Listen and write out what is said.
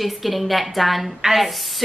Getting that done as